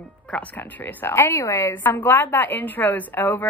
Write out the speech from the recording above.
cross country, so. Anyways, I'm glad that intro is over.